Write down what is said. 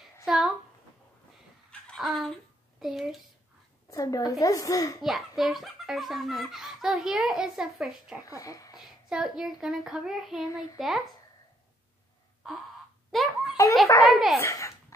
So, there's some noises. Okay. Yeah, there's are some noises. So here is the first chocolate. So you're gonna cover your hand like this. There, and it farted.